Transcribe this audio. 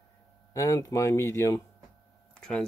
And my medium.